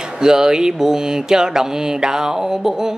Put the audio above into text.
Gợi buồn cho đồng đạo bốn.